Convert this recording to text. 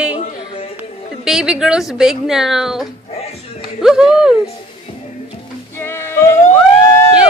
The baby girl's big now. Woohoo! Yay!